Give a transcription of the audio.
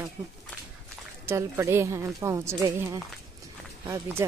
हम चल पड़े हैं, पहुंच गए हैं। अभी।